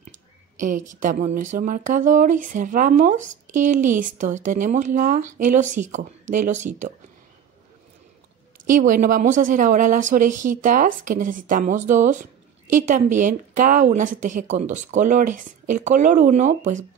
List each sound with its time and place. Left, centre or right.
0.6 s a woman's voice: right
8.6 s speech: right